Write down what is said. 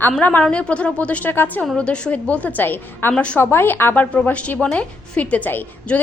আমরা মাননীয় প্রধান উপদেষ্টার কাছে অনুরোধের সহিত বলতে চাই, আমরা সবাই আবার প্রবাস জীবনে ফিরতে চাই। যদি